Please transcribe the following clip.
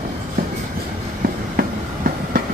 (no speech)